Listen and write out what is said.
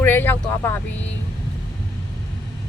ရဲရောက်သွားပါပြီ။